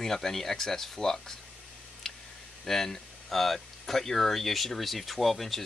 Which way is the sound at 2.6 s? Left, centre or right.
Centre.